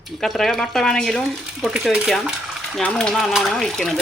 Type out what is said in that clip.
നമുക്ക് എത്ര മുട്ട വേണമെങ്കിലും പൊട്ടിച്ചൊഴിക്കാം. ഞാൻ 3 എണ്ണമാണ് ഒഴിക്കണത്.